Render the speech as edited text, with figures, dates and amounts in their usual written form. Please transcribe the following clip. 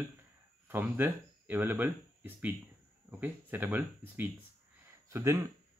From the available speed, okay, settable speeds. So then